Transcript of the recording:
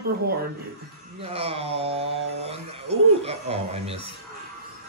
Horn. No. Ooh, oh, I missed.